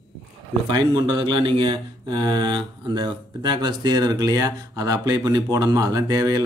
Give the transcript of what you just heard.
இது ஃபைன் பண்ணுறதுக்கெலாம் நீங்கள் அந்த பித்தாகரஸ் தியரம் இருக்கு இல்லையா, அதை அப்ளை பண்ணி போடணுமா? அதெல்லாம் தேவையில்லை.